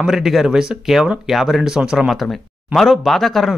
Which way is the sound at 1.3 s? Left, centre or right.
Centre.